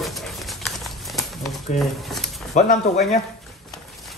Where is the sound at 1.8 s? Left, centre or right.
Centre.